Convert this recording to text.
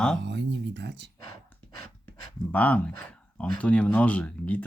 Oj, nie widać. Bank. On tu nie mnoży. Gita.